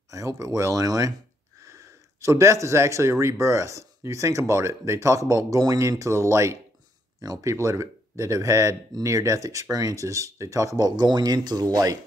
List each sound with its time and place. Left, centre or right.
0.1 s speech: right
2.2 s speech: right